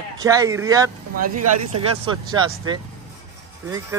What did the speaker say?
अख्ख्या एरियात माझी गाडी सगळ्यात स्वच्छ असते. तुम्ही.